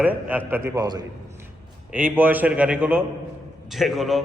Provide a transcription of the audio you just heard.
একটাতে পাওয়া যায়। এই বয়সের গাড়িগুলো যেগুলো।